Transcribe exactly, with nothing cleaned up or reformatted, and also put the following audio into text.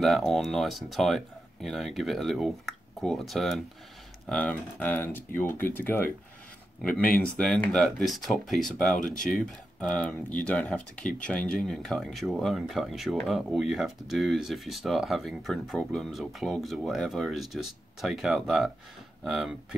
That on nice and tight, you know, give it a little quarter turn, um, and you're good to go. It means then that this top piece of Bowden tube, um, you don't have to keep changing and cutting shorter and cutting shorter. All you have to do is, if you start having print problems or clogs or whatever, is just take out that um, piece.